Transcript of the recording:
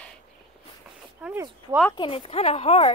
I'm just walking, it's kind of hard.